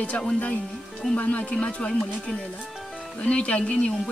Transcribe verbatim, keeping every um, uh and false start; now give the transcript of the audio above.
Cha undaine kumbano akimacho aimulekelela wene kyangini.